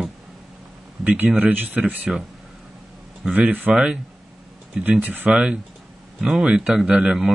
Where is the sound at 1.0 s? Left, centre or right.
Right.